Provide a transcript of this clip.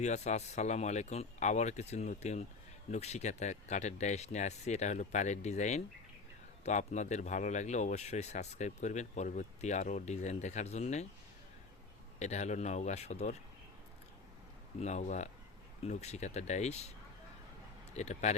আসসালামু আলাইকুম। আবার কিছু নতুন নকশিকাঁথা কাঠের ডাইস নিয়ে আসছি। এটা হলো প্যারেড ডিজাইন। তো আপনাদের ভালো লাগলে অবশ্যই সাবস্ক্রাইব করবেন পরবর্তী আরও ডিজাইন দেখার জন্যে। এটা হলো নওগাঁ সদর, নওগাঁ নকশিকাঁথা ডাইস। এটা।